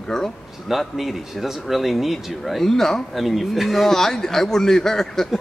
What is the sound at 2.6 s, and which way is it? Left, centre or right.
Speech, centre.